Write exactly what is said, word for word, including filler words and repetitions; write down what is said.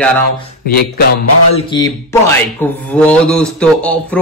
जा रहा हूँ ये कमाल की बाइक। वो दोस्तों ऑफ।